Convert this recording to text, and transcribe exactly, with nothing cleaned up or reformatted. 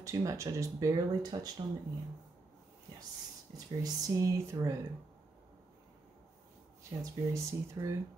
Too much, I just barely touched on the end. Yes, it's very see-through. See how it's very see-through?